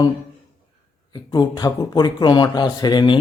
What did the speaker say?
একটু ঠাকুর পরিক্রমাটা সেরে নিই।